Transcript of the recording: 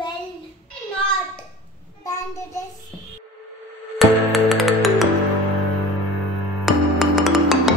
Well, not bandages.